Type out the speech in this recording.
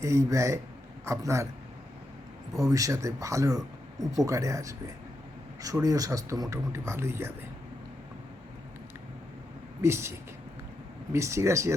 এই ব্যয় আপনার ভবিষ্যতে ভালো উপকারে আসবে। শরীর স্বাস্থ্য মোটামুটি ভালোই যাবে। বৃশ্চিক রাশি।